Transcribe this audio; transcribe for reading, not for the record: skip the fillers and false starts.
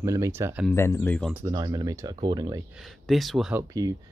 Millimeter and then move on to the 9mm accordingly. This will help you.